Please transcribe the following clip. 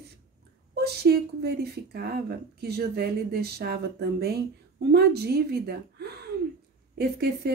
O Chico verificava que José lhe deixava também uma dívida. Esquecera.